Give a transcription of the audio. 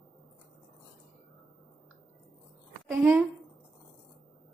हैं।